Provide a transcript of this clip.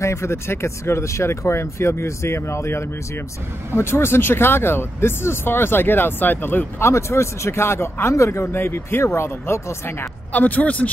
Paying for the tickets to go to the Shedd Aquarium, Field Museum, and all the other museums. I'm a tourist in Chicago. This is as far as I get outside the loop. I'm a tourist in Chicago. I'm going to go to Navy Pier where all the locals hang out. I'm a tourist in